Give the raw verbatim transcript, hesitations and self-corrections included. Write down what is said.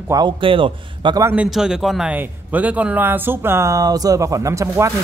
Quá ok rồi. Và các bác nên chơi cái con này với cái con loa sub uh, rơi vào khoảng năm trăm oát như.